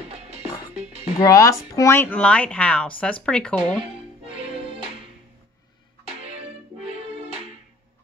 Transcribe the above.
Grosse Pointe Lighthouse. That's pretty cool.